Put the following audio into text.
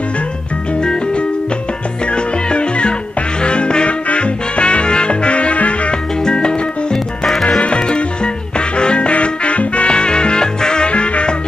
(no speech)